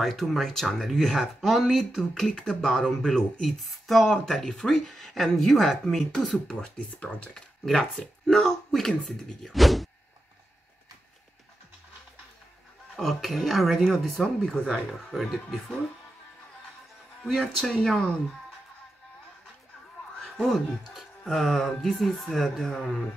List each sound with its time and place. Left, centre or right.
0.0 s speech: centre
6.5 s speech: centre
9.5 s speech: centre
12.9 s speech: centre
15.1 s speech: centre
17.2 s speech: centre
20.2 s speech: centre